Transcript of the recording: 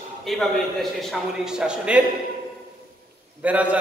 এইভাবে দেশে সামরিক শাসনের বেড়াজাল।